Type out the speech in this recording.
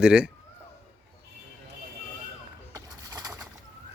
ধীরে।